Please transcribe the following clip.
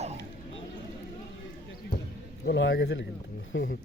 গোল হয়ে গেছিল কিন্তু।